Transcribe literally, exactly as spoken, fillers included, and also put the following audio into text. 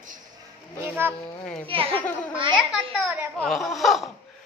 นี่ครับ แก่ แกคัตเตอร์เลยพ่อ โอ้